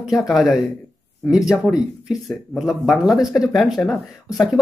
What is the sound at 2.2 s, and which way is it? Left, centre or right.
Speech, centre.